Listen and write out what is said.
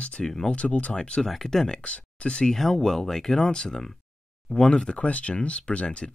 To multiple types of academics to see how well they could answer them. One of the questions presented